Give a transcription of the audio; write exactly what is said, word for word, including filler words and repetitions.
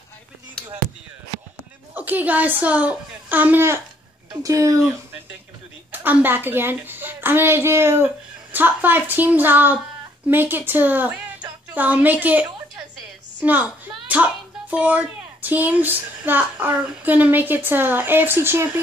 I believe you have the uh, wrong limo. Okay, guys, so I'm gonna do, I'm back again. I'm gonna do top five teams I'll make it to, I'll make it, no, top four teams that are gonna make it to the A F C Championship.